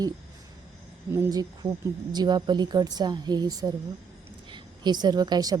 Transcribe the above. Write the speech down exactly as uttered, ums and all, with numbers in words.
म्हणजे खूप जीवापलीकडचं आहे हे सर्व. हे सर्व काही शब्द.